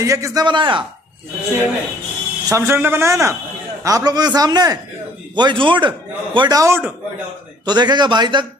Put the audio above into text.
ये किसने बनाया? शमशेर ने बनाया ना आप लोगों के सामने? कोई झूठ, कोई डाउट? तो देखेगा भाई तक।